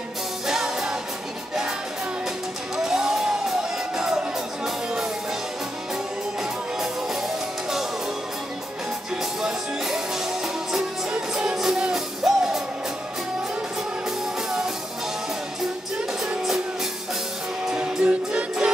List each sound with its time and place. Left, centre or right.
0.5 s music: centre
2.8 s music: centre
9.4 s music: centre
17.6 s music: centre